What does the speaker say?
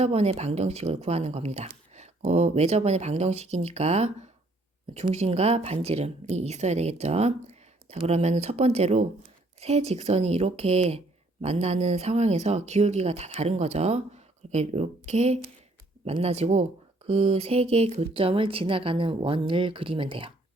외접원의 방정식을 구하는 겁니다. 외접원의 방정식이니까 중심과 반지름이 있어야 되겠죠. 자, 그러면 첫 번째로 세 직선이 이렇게 만나는 상황에서 기울기가 다 다른 거죠. 그러니까 이렇게 만나지고 그 세 개의 교점을 지나가는 원을 그리면 돼요.